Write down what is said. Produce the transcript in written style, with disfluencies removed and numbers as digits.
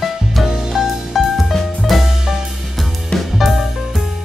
(no speech)